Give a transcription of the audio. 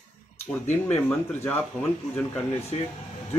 और दिन में मंत्र जाप हवन पूजन करने से।